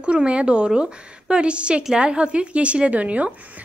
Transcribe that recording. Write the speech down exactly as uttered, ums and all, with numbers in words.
Kurumaya doğru böyle çiçekler hafif yeşile dönüyor.